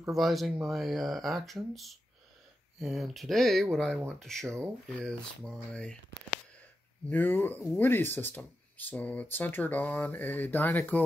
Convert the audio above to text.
Supervising my actions. And today what I want to show is my new Woody system. So it's centered on a Dynaco